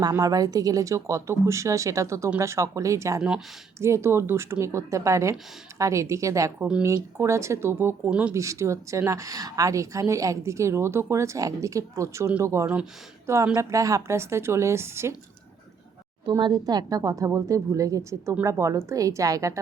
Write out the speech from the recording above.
মামার বাড়িতে গেলে যে ও কত খুশি হয় সেটা তো তোমরা সকলেই জানো, যেহেতু ও দুষ্টুমি করতে পারে। আর এদিকে দেখো মেঘ করেছে, তবুও কোনো বৃষ্টি হচ্ছে না। আর এখানে একদিকে রোদও করেছে, একদিকে প্রচণ্ড গরম। তো আমরা প্রায় হাফ রাস্তায় চলে এসেছি। তোমাদের তো একটা কথা বলতে ভুলে গেছি, তোমরা বলো তো এই জায়গাটা।